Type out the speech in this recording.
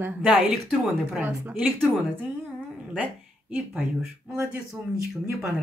Да, электроны, правильно. Классно. Электроны. Да? И поешь. Молодец, умничка, мне понравилось.